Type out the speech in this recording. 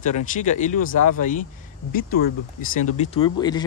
Antiga, ele usava aí biturbo, e sendo biturbo, ele já